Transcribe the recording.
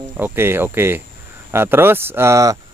Oke. Nah, terus.